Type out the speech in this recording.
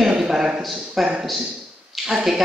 Κλείνω την παρένθεση. Και